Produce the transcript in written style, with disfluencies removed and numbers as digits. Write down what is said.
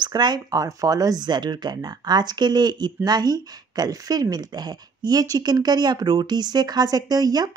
Subscribe और follow ज़रूर करना। आज के लिए इतना ही, कल फिर मिलते हैं। ये चिकन करी आप रोटी से खा सकते हो या।